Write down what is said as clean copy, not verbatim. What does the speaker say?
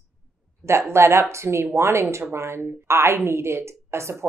That led up to me wanting to run, I needed a support.